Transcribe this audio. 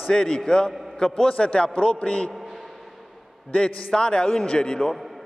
Biserică, că poți să te apropii de starea îngerilor.